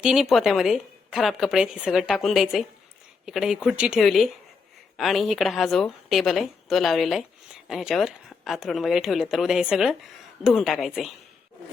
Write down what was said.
तिन्ही पोत्यामध्ये खराब कपडे आहेत, हे सगळं टाकून द्यायचे. इकडे ही खुर्ची ठेवली आणि इकडे हा जो टेबल आहे तो लावलेला आहे आणि ह्याच्यावर आथरण वगैरे ठेवले. तर उद्या हे सगळं धुवून टाकायचंय.